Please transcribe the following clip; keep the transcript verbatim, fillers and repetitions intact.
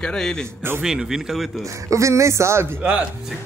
Era ele. É o Vini, o Vini que aguentou. O Vini nem sabe. Ah,